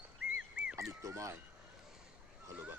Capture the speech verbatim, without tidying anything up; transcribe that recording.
আমি তোমায় ভালোবাসি।